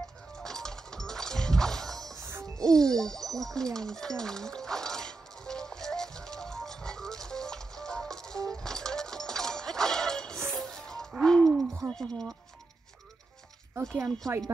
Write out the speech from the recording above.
Oh, luckily I was down. Ooh, half a heart. Okay, I'm quite bad.